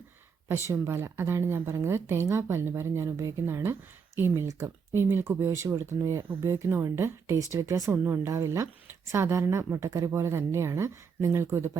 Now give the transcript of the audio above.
പശുവും പാൽ. അതാണ് ഞാൻ പറഞ്ഞത്. തേങ്ങാപ്പാലിന് പകരം ഞാൻ ഉപയോഗിക്കുന്നതാണ് ഈ മിൽക്ക്. ഈ മിൽക്ക് ഉപയോഗിക്കുന്നതുകൊണ്ട് ടേസ്റ്റ് വ്യത്യാസം ഒന്നും ഉണ്ടാവില്ല. സാധാരണ മുട്ടക്കറി പോലെ തന്നെയാണ്. നിങ്ങൾക്കും ഇത്.